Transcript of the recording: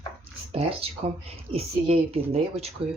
З перчиком і з цією підливочкою.